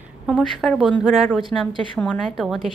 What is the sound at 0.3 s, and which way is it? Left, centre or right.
A woman's voice, centre.